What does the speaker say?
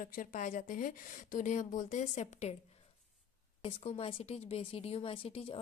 Structure पाए जाते हैं तो उन्हें हम बोलते हैं septate. Ascomycetes, basidiomycetes.